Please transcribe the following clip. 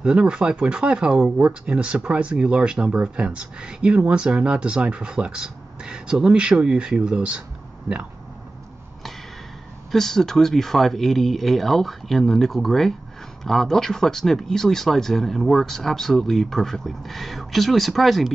The number 5.5, however, works in a surprisingly large number of pens, even ones that are not designed for flex. So let me show you a few of those now. This is a TWSBI 580 AL in the nickel gray. The Ultraflex nib easily slides in and works absolutely perfectly, which is really surprising.